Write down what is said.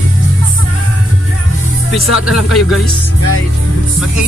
Pizza Hut na lang kayo, guys. Guys, mag